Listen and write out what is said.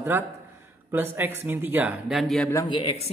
Plus X min 3. Dan dia bilang GX.